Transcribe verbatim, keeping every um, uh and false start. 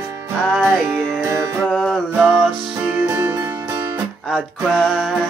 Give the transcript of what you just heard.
I ever lost you, I'd cry.